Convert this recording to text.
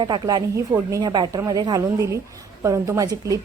टाकला आणि ही फोडणी ह्या बॅटरमध्ये घालून दिली, परंतु माझी क्लिप.